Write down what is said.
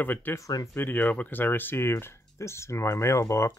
Of a different video because I received this in my mailbox.